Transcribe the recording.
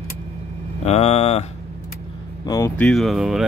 А, много ти идва, добре.